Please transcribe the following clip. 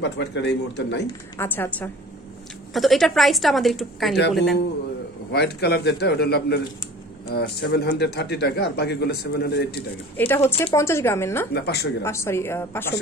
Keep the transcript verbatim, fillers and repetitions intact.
But white colour এই মুহূর্তে নাই। আচ্ছা আচ্ছা, তো এটার প্রাইসটা আমাদের একটু কাইন্ডলি বলে দেন। হোয়াইট কালার যেটা, ওটা হলো আপনার seven hundred thirty টাকা, আর বাকিগুলো seven hundred eighty টাকা। এটা হচ্ছে পঞ্চাশ গ্রামের না? না, পাঁচশো গ্রাম। সরি, পাঁচশো।